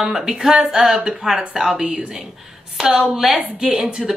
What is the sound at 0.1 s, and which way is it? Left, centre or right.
A woman's voice, centre.